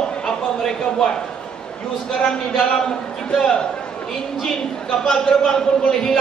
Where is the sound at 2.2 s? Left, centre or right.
Centre.